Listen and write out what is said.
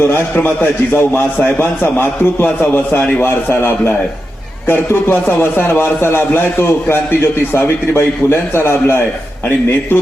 राष्ट्रमाता जिजाऊ मासाहेबांचा मातृत्वाचा वसा आणि वारसा लाभलाय, कर्तृत्वाचा वसा आणि वारसा लाभलाय, तो क्रांतीज्योती सावित्रीबाई फुल्यांचा लाभलाय आणि नेतृत्व.